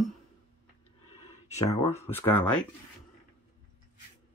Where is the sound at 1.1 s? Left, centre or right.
Centre.